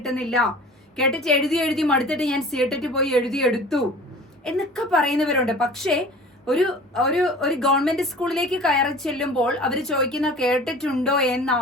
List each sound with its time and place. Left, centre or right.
0.0 s a woman's voice: centre